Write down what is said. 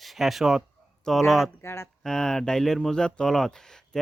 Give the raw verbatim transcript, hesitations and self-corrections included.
শেষত, তলত। গাড়াত। হ্যাঁ, ডাইলের মোজা তলত।